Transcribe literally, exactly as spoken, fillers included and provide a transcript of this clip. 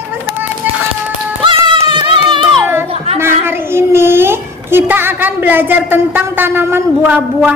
Semuanya. Nah, hari ini kita akan belajar tentang tanaman buah-buahan.